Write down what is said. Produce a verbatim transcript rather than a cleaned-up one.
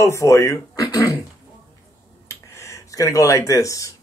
For you. It's gonna go like this.